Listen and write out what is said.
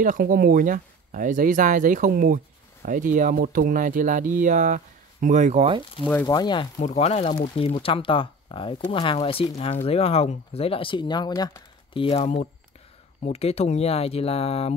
Là không có mùi nhá. Đấy, giấy dai, giấy không mùi. Đấy thì một thùng này thì là đi 10 gói, 10 gói nha. Một gói này là 1.100 tờ. Đấy, cũng là hàng loại xịn, hàng giấy hoa hồng, giấy loại xịn nhá các bác nhá. Thì một cái thùng như này thì là.